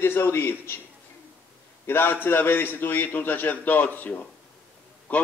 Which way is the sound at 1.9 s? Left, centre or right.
Left.